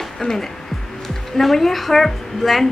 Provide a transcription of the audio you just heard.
A minute. Namanya Herb Blend.